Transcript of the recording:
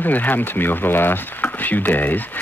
Something that happened to me over the last few days.